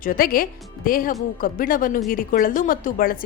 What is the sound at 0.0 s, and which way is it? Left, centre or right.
Speech, left.